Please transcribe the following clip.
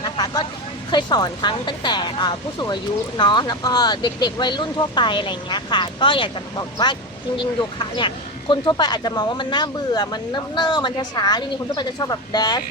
นะคะ ก็เคยสอนทั้งตั้งแต่ผู้สูงอายุเนาะแล้วก็เด็กๆวัยรุ่นทั่วไปอะไรอย่างเงี้ยค่ะ ก็อยากจะบอกว่าจริงๆโยคะเนี่ยคนทั่วไปอาจจะมองว่ามันน่าเบื่อมันเนิบๆมันช้าๆจริงๆคนทั่วไปจะชอบแบบ dance.